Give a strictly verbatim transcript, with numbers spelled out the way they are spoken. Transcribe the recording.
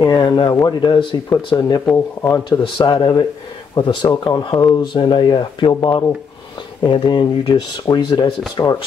And uh, what he does, he puts a nipple onto the side of it with a silicone hose and a uh, fuel bottle, and then you just squeeze it as it starts.